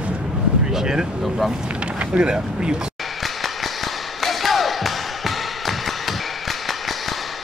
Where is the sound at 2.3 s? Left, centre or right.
Right.